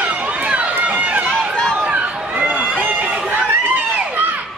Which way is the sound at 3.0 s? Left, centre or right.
Right.